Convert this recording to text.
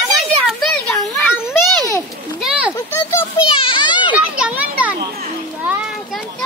Jangan diambil, jangan. Ambil. Tutup ya. Jangan dan. Iya, contoh.